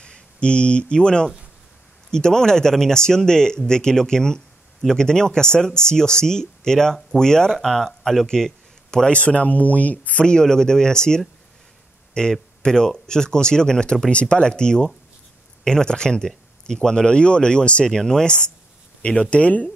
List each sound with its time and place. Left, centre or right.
0.0 s speech: centre
10.2 s speech: centre